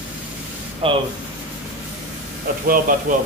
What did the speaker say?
of a 12 by 12.